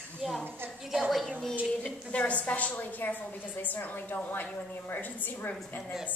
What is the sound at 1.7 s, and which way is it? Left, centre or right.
A woman's voice, left.